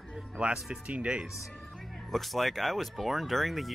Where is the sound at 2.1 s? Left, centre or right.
Centre.